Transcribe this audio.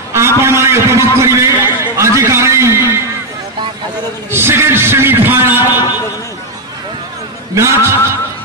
ଆପଣମାନେ ଉପଭୋଗ କରିବେ ଆଜିକାର ଏଇ second semifinal match.